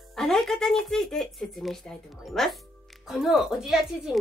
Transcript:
洗い方について説明したいと思います。この小千谷縮。